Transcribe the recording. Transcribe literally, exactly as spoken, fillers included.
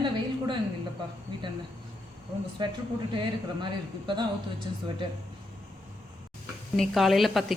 வெயில் கூட இங்கே இல்லைப்பா. வீட்டாண்ட ரொம்ப ஸ்வெட்டர் போட்டுகிட்டே இருக்கிற மாதிரி இருக்குது. இப்போ தான் அவுத்து வச்சேன் ஸ்வெட்டர். இன்னைக்கு காலையில்.